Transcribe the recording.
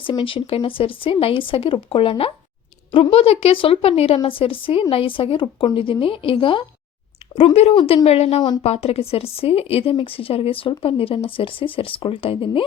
ಹಸಿಮೆಣ್ಸಿನ್ಕಾಯಿನ ಸೇರಿಸಿ ನೈಸಾಗಿ ರುಬ್ಕೊಳ್ಳೋಣ. ರುಬ್ಬೋದಕ್ಕೆ ಸ್ವಲ್ಪ ನೀರನ್ನು ಸೇರಿಸಿ ನೈಸಾಗಿ ರುಬ್ಕೊಂಡಿದ್ದೀನಿ. ಈಗ ರುಬ್ಬಿರೋ ಉದ್ದಿನಬೇಳೆನ ಒಂದು ಪಾತ್ರೆಗೆ ಸೇರಿಸಿ, ಇದೇ ಮಿಕ್ಸಿ ಜಾರ್ಗೆ ಸ್ವಲ್ಪ ನೀರನ್ನು ಸೇರಿಸಿ ಸೇರಿಸ್ಕೊಳ್ತಾ ಇದ್ದೀನಿ.